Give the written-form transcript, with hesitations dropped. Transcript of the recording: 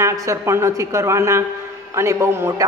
અક્ષર પણ નથી કરવાના અને બહુ મોટા.